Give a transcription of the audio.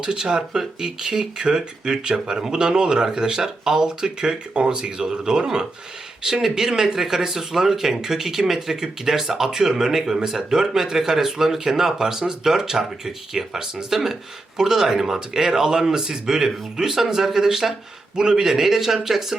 6 çarpı 2 kök 3 yaparım. Bu da ne olur arkadaşlar? 6 kök 18 olur. Doğru mu? Şimdi 1 metrekaresi sulanırken kök 2 metreküp giderse, atıyorum örnek veriyorum. Mesela 4 metrekare sulanırken ne yaparsınız? 4 çarpı kök 2 yaparsınız, değil mi? Burada da aynı mantık. Eğer alanını siz böyle bulduysanız arkadaşlar, bunu bir de neyle çarpacaksınız?